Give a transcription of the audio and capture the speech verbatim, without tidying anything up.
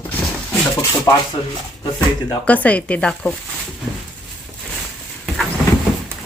आता फक्त पार्सल कसं आहे ते दाखव. कसं आहे ते दाखव.